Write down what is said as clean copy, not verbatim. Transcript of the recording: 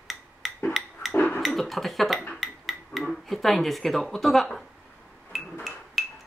ちょっと叩き方下手いんですけど、音が。